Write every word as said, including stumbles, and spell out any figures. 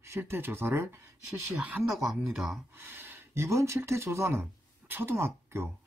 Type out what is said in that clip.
실태조사를 실시한다고 합니다. 이번 실태조사는 초등학교,